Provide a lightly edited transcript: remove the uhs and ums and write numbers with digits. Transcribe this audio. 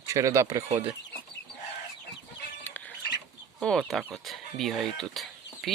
Череда приходить. О, так от бігають тут.